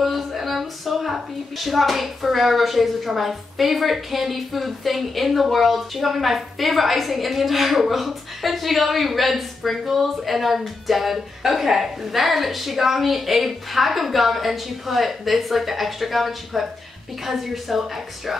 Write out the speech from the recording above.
And I'm so happy. She got me Ferrero Rochers, which are my favorite candy food thing in the world. She got me my favorite icing in the entire world. And she got me red sprinkles, and I'm dead. Okay, then she got me a pack of gum, and she put, it's like the extra gum, and she put, because you're so extra.